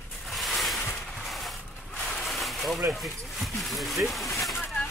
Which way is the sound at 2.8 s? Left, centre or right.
Centre.